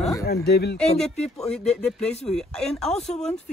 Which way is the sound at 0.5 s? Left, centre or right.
Left.